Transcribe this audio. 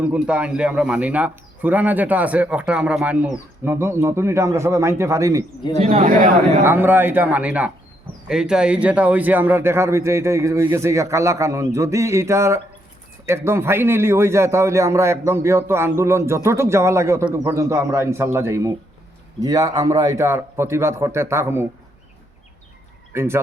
কোনটা আনলে আমরা মানি না। পুরানা যেটা আছে ওটা আমরা মানমু, নতুন নতুন এটা আমরা সবাই মানতে পারিনি, আমরা এটা মানি না। এইটা এই যেটা হয়েছে আমরা দেখার ভিতরে এটা হয়ে গেছে গিয়া কালা কানুন। যদি এটার একদম ফাইনালি হয়ে যায়, তাহলে আমরা একদম বৃহৎ আন্দোলন যতটুক যাওয়া লাগে অতটুক পর্যন্ত আমরা ইনশাল্লাহ যাইমু, গিয়া আমরা এটার প্রতিবাদ করতে থাকমু ইনশাল্লাহ।